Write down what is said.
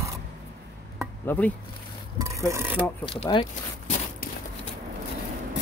Lovely. Scrape the starch off the bag.